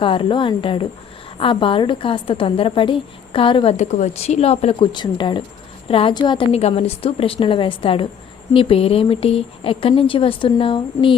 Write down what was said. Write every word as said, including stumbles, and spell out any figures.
కారులో అంటాడు. ఆ బాలుడు కాస్త తొందరపడి కారు వద్దకు వచ్చి లోపల కూర్చుంటాడు. రాజు అతన్ని గమనిస్తూ ప్రశ్నలు వేస్తాడు. నీ పేరేమిటి? ఎక్కడి నుంచి వస్తున్నావు? నీ